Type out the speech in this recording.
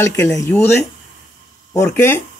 Que le ayude. ¿Por qué?